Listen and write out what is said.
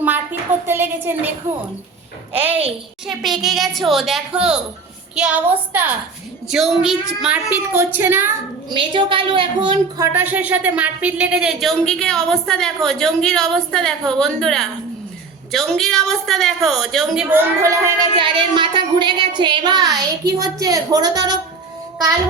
মারপিট করতে লেগেছেন দেখুন। এই সে পেকে গেছো, দেখো কি অবস্থা। জঙ্গি মারপিট করছে না, মেজো কালু এখন খটাসের সাথে মারপিট লেগেছে। জঙ্গিকে অবস্থা দেখো, জঙ্গির অবস্থা দেখো বন্ধুরা, জঙ্গির অবস্থা দেখো। জঙ্গি বোম ভোলা হয়ে গেছে, আর এর মাথা ঘুরে গেছে। এবার এ কি হচ্ছে, ঘোরতর কাল।